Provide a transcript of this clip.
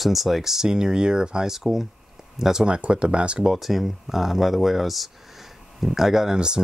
Since like senior year of high school. That's when I quit the basketball team. By the way, I got into some